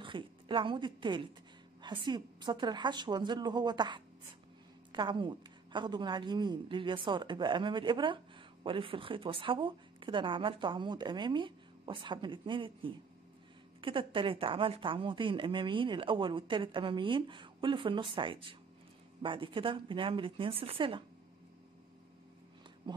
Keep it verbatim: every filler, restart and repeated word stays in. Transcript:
الخيط. العمود الثالث هسيب سطر الحشو وانزل له هو تحت كعمود، هاخده من على اليمين لليسار يبقى امام الابره، وألف الخيط واسحبه كده. أنا عملته عمود امامي واسحب من اتنين اتنين كده. التلاتة عملت عمودين اماميين، الأول والتالت اماميين واللي في النص عادي. بعد كده بنعمل اتنين سلسلة.